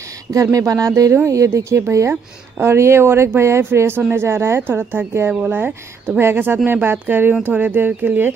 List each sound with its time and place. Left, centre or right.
0.3 s a woman's voice: right